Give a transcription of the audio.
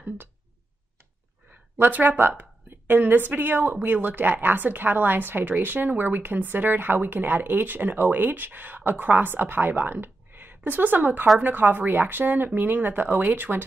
Let's wrap up. In this video, we looked at acid-catalyzed hydration, where we considered how we can add H and OH across a pi bond. This was a Markovnikov reaction, meaning that the OH went to